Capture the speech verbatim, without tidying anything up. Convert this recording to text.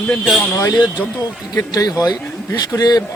নড়াইলের যত ক্রিকেটটাই হয়, বিশেষ করে।